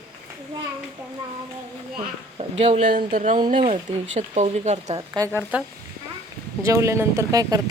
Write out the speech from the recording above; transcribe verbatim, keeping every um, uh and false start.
जेवल्यानंतर राऊंड नाही मारते, शतपावली करतात. काय करतात जेवल्यानंतर? काय करतात?